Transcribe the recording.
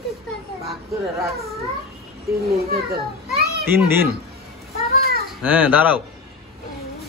ভাগ করে রাখছি, 3 দিন খেতে। 3 দিন? হ্যাঁ দাঁড়াও।